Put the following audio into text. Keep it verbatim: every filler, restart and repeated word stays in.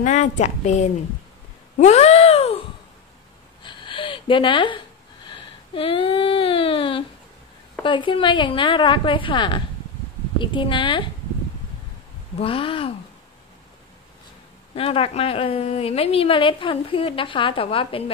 น่าจะเป็น ว้าว เดี๋ยวนะ เปิดขึ้นมาอย่างน่ารักเลยค่ะ อีกทีนะ ว้าว น่ารักมากเลย ไม่มีเมล็ดพันธุ์พืชนะคะ แต่ว่าเป็น